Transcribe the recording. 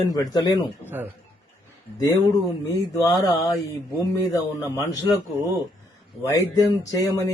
పెడతలేను. Sir. దేవుడు మీ ద్వారా ఈ భూమి మీద ఉన్న మనుషులకు వైద్యం చేయమని.